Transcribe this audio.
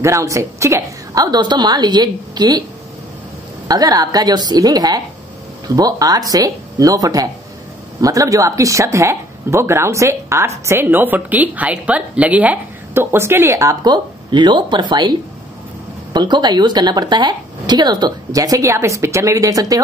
Ground से। ठीक है, अब दोस्तों मान लीजिए कि अगर आपका जो सीलिंग है वो 8 से 9 फुट है, मतलब जो आपकी छत है वो ग्राउंड से 8 से 9 फुट की हाइट पर लगी है, तो उसके लिए आपको लो प्रोफाइल पंखों का यूज करना पड़ता है। ठीक है दोस्तों, जैसे कि आप इस पिक्चर में भी देख सकते हो।